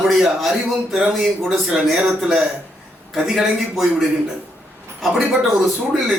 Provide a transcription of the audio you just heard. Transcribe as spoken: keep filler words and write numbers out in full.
நம்முடைய அறிவும் திறமையும் கூட சில நேரத்தில் கதிகலங்கி போய்விடுகின்றது. அப்படிப்பட்ட ஒரு சூழ்நிலை.